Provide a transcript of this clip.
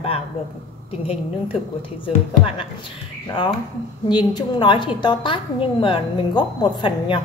Bảo được tình hình lương thực của thế giới các bạn ạ. Nó nhìn chung nói thì to tát nhưng mà mình góp một phần nhỏ.